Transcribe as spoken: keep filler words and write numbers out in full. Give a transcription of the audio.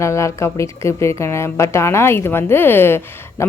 நல்லாயிருக்கு, அப்படி இருக்குது, இப்படி இருக்குன்னு. பட் ஆனால் இது வந்து நம்ம.